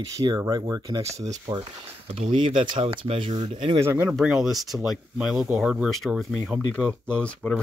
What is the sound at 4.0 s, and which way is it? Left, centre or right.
Speech, centre.